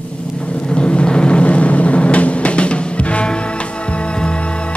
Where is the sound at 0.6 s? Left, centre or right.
Left.